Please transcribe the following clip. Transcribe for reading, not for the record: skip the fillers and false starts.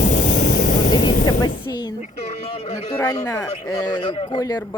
Ну, дивіться, басейн. Натуральна колір.